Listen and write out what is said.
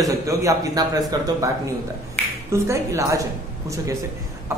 सकते हो कि आप कितना प्रेस करते हो बैक नहीं होता है। तो उसका एक इलाज है, पूछो कैसे।